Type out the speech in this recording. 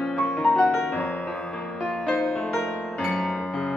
(no speech)